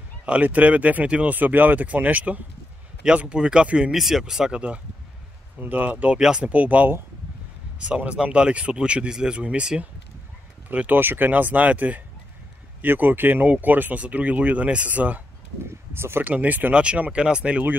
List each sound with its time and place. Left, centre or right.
0.2 s speech: centre
15.9 s speech: right
16.3 s speech: right